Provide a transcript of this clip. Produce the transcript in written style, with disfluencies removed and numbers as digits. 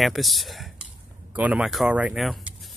Campus. Going to my car right now.